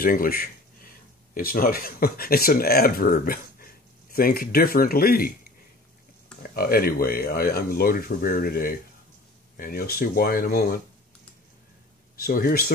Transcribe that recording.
English. It's not, it's an adverb. Think differently. Anyway, I'm loaded for bear today, and you'll see why in a moment. So here's